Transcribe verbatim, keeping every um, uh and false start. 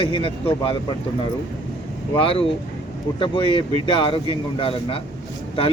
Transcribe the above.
హీనతతో బాధపడుతున్నారు. వారు పుట్టబోయే బిడ్డ ఆరోగ్యంగా ఉండాలన్నా.